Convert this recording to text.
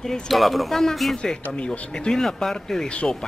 Toda la promo. Fíjense esto, amigos, estoy en la parte de sopa.